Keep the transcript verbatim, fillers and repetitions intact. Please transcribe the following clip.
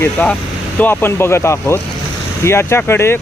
तो आपण बघत आहोत. याच्याकडे.